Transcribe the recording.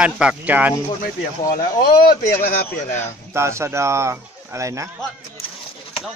านปากจัน คนไม่เปียกพอแล้ว โอ้ยเปียกแล้วครับเปียกแล้ว ตชดอะไรนะ